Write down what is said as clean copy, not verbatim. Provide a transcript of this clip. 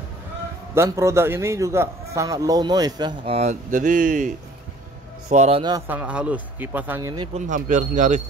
Dan produk ini juga sangat low noise ya. Jadi suaranya sangat halus. Kipas angin ini pun hampir nyaris.